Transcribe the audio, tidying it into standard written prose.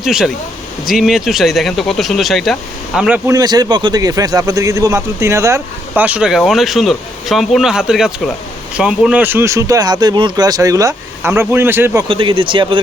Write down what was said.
শাড়ি, জি মেচু শাড়ি, দেখেন তো কত সুন্দর শাড়িটা। আমরা পূর্ণিমা শাড়ির পক্ষ থেকে ফ্রেন্ডস আপনাদেরকে দিব মাত্র 3500 টাকা। অনেক সুন্দর, সম্পূর্ণ হাতের কাজ করা, সম্পূর্ণ সুই সুতার হাতে বুনট করা শাড়িগুলো আমরা পূর্ণিমা শাড়ির পক্ষ থেকে দিচ্ছি আপনাদের।